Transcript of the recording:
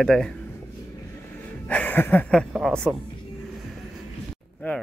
Day. Awesome. All